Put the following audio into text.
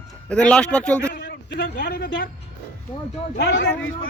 এদের লাস্ট পাক চলতে।